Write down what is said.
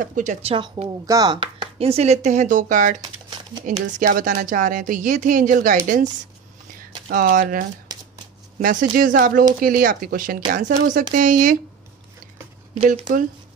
सब कुछ अच्छा होगा। इनसे लेते हैं दो कार्ड, एंजल्स क्या बताना चाह रहे हैं। तो ये थे एंजल गाइडेंस और मैसेजेस आप लोगों के लिए, आपके क्वेश्चन के आंसर हो सकते हैं ये बिल्कुल।